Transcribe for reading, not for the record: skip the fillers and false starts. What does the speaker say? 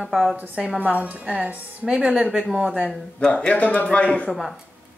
About the same amount as, maybe a little bit more than Да, это на двоих. Curcuma.